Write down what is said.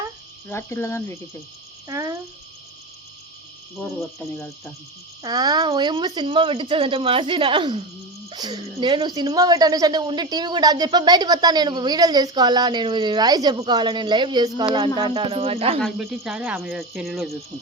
రాత్రిలో కానీ పెట్టించాయి. బోరు కొట్టని కలుగుతా. ఓయమ్మ, సినిమా పెట్టించదంట మాసిన. నేను సినిమా పెట్టాను అంటే ఉండి టీవీ కూడా ఆఫ్ చెప్ప బయట పోతా, నేను వీడియోలు చేసుకోవాలా, నేను వాయిస్ చెప్పుకోవాలా, నేను లైవ్ చేసుకోవాలా అంటా అనమాట. నాకు పెట్టించాలి, ఆమె చెల్లిలో చూసుకుంటా.